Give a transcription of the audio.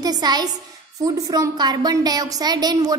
Synthesize food from carbon dioxide and water.